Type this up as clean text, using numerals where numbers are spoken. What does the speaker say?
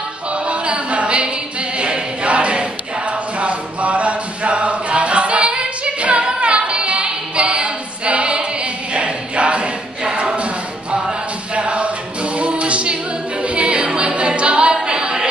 Hold on, my baby. Since you come around, he ain't been the same. Ooh, she looked at him with her dark brown.